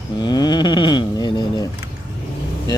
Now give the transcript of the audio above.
นี่นี่นี่